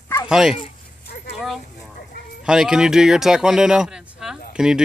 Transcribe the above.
Honey. Laurel. Honey, can you do your Taekwondo now? Huh? Can you do